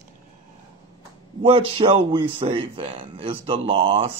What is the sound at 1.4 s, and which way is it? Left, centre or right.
Speech, right.